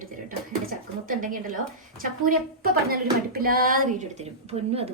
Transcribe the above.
തരും കേട്ടോ. എന്റെ ചക്കുമുത്തുണ്ടെങ്കിൽ ഉണ്ടല്ലോ, ചക്കൂന് എപ്പോൾ പറഞ്ഞാലും ഒരു മടുപ്പില്ലാതെ വീഡിയോ എടുത്തരും. പൊന്നു.